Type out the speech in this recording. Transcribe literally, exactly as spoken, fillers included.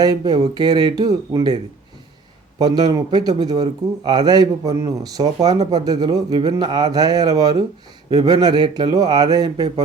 ఆదాయంపై ఒకే రేటు ఉండేది. పంతొమ్మిది వందల ముప్పై తొమ్మిది వరకు ఆదాయపు పన్ను సోపాన పద్ధతిలో విభిన్న ఆదాయాల వారు విభిన్న రేట్లలో ఆదాయంపై.